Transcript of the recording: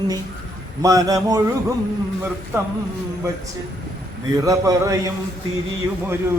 മനമൊഴുകും നൃത്തം വച്ച് നിറപറയും തിരിയുമൊരു.